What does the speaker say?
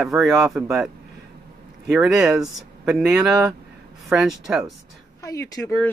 Very often, but here it is. Banana French toast. Hi YouTubers.